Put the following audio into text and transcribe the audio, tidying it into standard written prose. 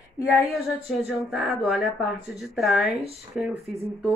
E aí eu já tinha adiantado, olha a parte de trás, que eu fiz em